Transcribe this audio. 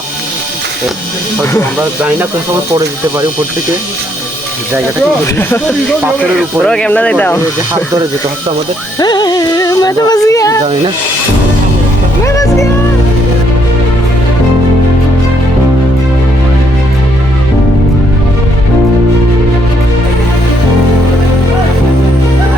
হয়তো আমরা জানি না কোন সময় পড়ে যেতে পারি উপর থেকে। জায়গাটা কিন্তু পাথরের উপরে কেমনে যাইতাম? যে হাত ধরে যেতে হচ্ছে আমাদের, জানি না।